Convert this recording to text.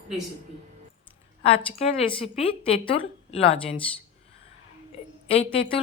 Recipe. আজকের recipe তেঁতুল lozenges. এই তেঁতুল।